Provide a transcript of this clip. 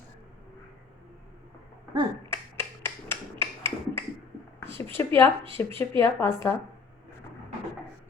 Hı. Şıp şıp yap. Şıp şıp yap aslan.